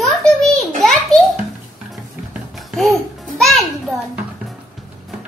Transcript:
To be dirty? Bad dog.